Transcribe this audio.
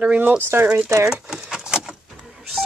A remote start right there.